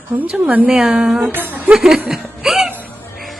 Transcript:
엄청 많네요.